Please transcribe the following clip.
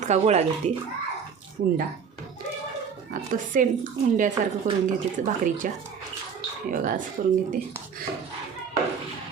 का गोळा घेते उंडा. आता सेम उंड्यासारखं करून घेते भाकरीच्या. हे बघा, असं करून घेते.